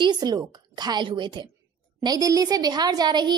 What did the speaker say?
लोग घायल हुए थे। नई दिल्ली से बिहार जा रही